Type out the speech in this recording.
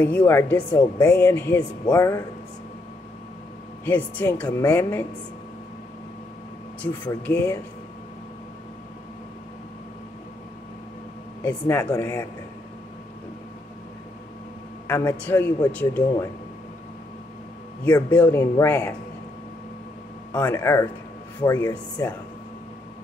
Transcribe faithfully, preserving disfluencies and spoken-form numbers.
You are disobeying his words, his Ten Commandments, to forgive, it's not gonna happen. I'm gonna tell you what you're doing. You're building wrath on earth for yourself.